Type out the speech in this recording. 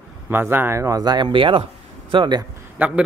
Và da nó là da em bé rồi, rất là đẹp. Đặc biệt.